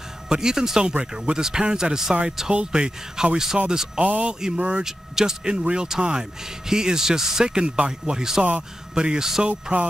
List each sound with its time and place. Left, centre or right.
0.3 s a man's voice: centre
4.0 s a man's voice: right
4.3 s a man's voice: centre
7.4 s speech: right
8.2 s a man's voice: centre